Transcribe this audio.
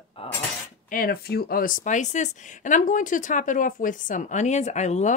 And a few other spices. And I'm going to top it off with some onions. I love